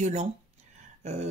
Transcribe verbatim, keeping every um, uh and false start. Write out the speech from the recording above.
Violent. Euh,